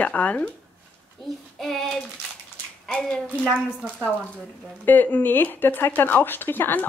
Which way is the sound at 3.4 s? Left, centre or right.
Right.